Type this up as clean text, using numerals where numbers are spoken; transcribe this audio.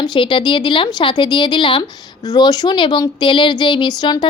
সেটা দিয়ে দিলাম। সাথে দিয়ে দিলাম রসুন এবং তেলের যেই মিশ্রণটা।